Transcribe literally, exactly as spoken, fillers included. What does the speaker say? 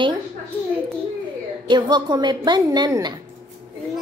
Eu vou comer banana.